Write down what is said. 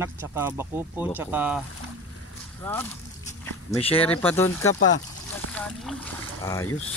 Tsaka bakuko, tsaka crab. May sherry pa doon ka pa. Ayos.